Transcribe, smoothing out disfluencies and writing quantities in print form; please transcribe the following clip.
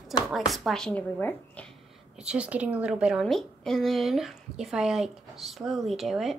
It's not like splashing everywhere. It's just getting a little bit on me. And then if I like slowly do it,